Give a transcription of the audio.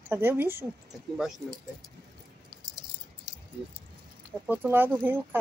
Cadê o bicho? Aqui embaixo do meu pé. Aqui. É pro outro lado do rio, cara.